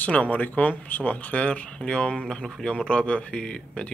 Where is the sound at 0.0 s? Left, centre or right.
Left.